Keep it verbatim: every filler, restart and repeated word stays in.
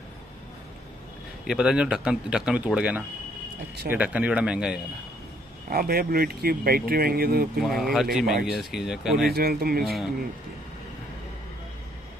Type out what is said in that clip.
ये पता नहीं ढक्कन ढक्कन भी तोड़ गया ना। अच्छा। ये ढक्कन भी बड़ा महंगा है यार। हाँ भैया, ब्लूइट की बैटरी महंगी है तो कुछ महंगी। हर चीज़ महंगी है इसकी। ओरिजिनल तो मुश्किल।